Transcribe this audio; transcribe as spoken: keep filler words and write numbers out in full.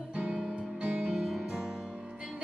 And